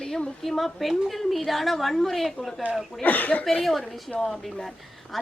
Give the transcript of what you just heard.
முக்கியமாக பெண்கள் மீதான வன்முறையை கொடுக்கக்கூடிய மிகப்பெரிய ஒரு விஷயம் அப்படின்னார்.